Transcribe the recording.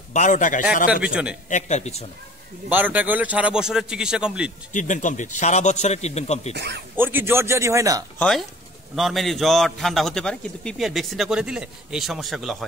12 টাকায় সারা বছর। একটার পিছনে? একটার পিছনে। 12 টাকা হলে সারা বছরের চিকিৎসা complete? Treatment complete, সারা বছরের ট্রিটমেন্ট কমপ্লিট। ওর কি জ্বর জারি হয় না? হয়, নর্মালি জ্বর ঠান্ডা হতে পারে, কিন্তু পিপিআর ভ্যাকসিনটা করে দিলে এই সমস্যাগুলো হয়।